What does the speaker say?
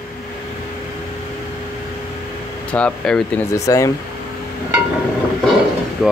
Top, everything is the same. Go.